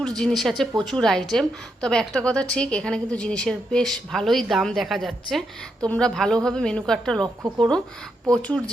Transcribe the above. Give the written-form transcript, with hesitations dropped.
জিনিস আছে, প্রচুর আইটেম। তবে একটা কথা ঠিক, এখানে কিন্তু জিনিসের বেশ ভালোই দাম দেখা যাচ্ছে। তোমরা ভালোভাবে মেনু কার্ডটা লক্ষ্য করো, প্রচুর।